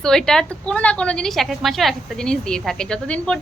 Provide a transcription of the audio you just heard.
Sweater, তো কোনো না কোনো জিনিস এক এক মাসেও এক একটা জিনিস দিয়ে থাকে। যতদিন।